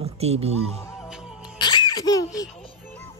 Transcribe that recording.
TV.